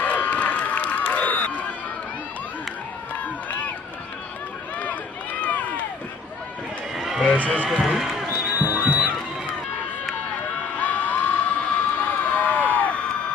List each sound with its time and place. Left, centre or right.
0.0 s crowd: left
4.7 s run: left
7.0 s a sound: centre
7.2 s speech: left
7.8 s a man's voice: centre
8.3 s music: right
10.8 s crowd: left